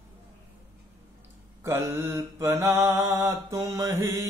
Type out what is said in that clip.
कल्पना तुम ही।